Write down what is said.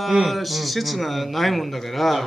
施設がないもんだから。